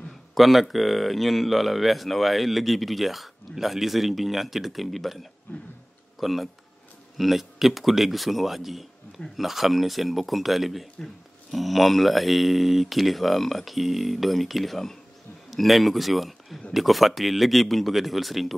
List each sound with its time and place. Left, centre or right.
0.3 s speech: centre
5.5 s a sound: left
6.1 s speech: centre